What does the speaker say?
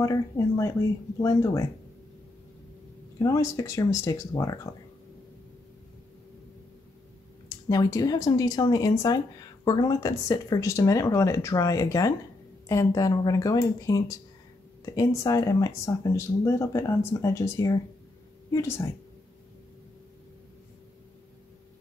Water and lightly blend away. You can always fix your mistakes with watercolor. Now we do have some detail on the inside. We're going to let that sit for just a minute. We're going to let it dry again, and then we're going to go in and paint the inside. I might soften just a little bit on some edges here. You decide.